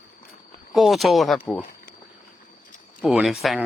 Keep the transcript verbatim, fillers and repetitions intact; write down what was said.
โกโซครับปู่ ปู่นี่แซง